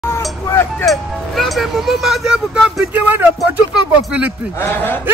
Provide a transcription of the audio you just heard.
Kweke. No be mumu Mazi Ebuka pikin wey dey pursue come for Philippines.